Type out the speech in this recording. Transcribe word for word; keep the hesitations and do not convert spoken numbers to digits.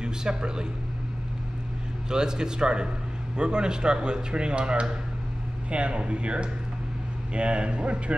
Do separately. So let's get started. We're going to start with turning on our pan over here, and we're going to turn